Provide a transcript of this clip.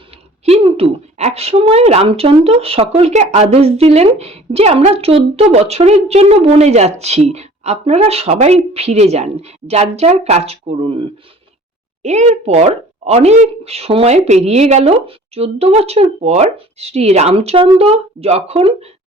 কিন্তু একসময় রামচন্দ্র সকলকে আদেশ দিলেন যে আমরা 14 বছরের জন্য বনে যাচ্ছি, আপনারা সবাই ফিরে যান, যার যার কাজ করুন। এরপর অনেক সময় পেরিয়ে গেল। 14 বছর পর শ্রী রামচন্দ্র যখন